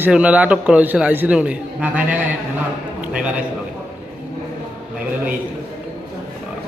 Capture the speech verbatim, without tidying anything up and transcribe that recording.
ওনারা আটক করা হয়েছে, আইসিন উনি? না, তাই না, ড্রাইভার আইসে লগে, ড্রাইভারে লই আইছে।